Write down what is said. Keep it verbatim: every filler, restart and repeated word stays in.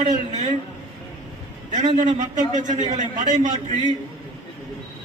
தினம் தினம் மக்கள் பிரச்சனைகளை மடைமாற்றி.